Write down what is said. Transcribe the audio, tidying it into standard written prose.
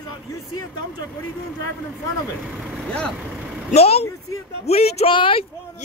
You see a dump truck, what are you doing driving in front of it? Yeah. No, You see a dump we truck, drive.